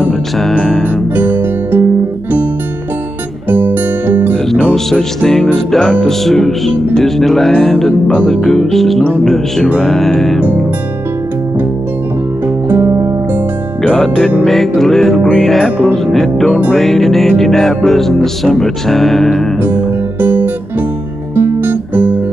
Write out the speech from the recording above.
Summertime. There's no such thing as Dr. Seuss, Disneyland and Mother Goose. There's no nursery rhyme. God didn't make the little green apples, and it don't rain in Indianapolis in the summertime.